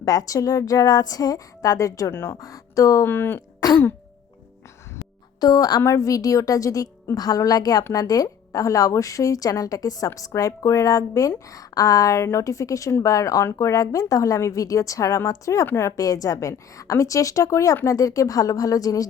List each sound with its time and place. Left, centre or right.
0.0 s a woman's voice: left
2.1 s speech: left
2.4 s a woman's voice: left
3.1 s speech: left
5.4 s a woman's voice: left
5.8 s a woman's voice: left